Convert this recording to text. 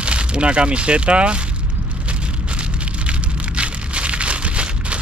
Una camiseta.